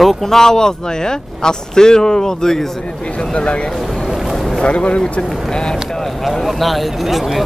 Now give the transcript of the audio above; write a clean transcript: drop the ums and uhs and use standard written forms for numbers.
কোনো আওয়াজ নাই, হ্যাঁ, আস্তে বন্ধ হয়ে গেছে। কি সুন্দর লাগে। না, এদিকে।